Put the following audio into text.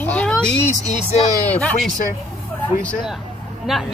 This is a freezer. Freezer. No.